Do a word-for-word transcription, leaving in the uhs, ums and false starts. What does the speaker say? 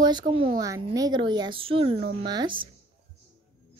Es como a negro y azul nomás.